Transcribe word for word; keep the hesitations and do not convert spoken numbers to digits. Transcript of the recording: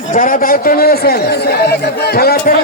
যারা দায়িত্ব নিয়েছেন খেলা।